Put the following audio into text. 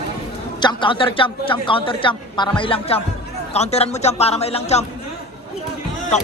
Jump, counter, jump, jump, counter, jump. Para mailang jump. Counteran mo jump para mailang jump.